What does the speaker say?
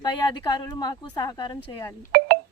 పై అధికారులు మాకు సహకారం చేయాలి.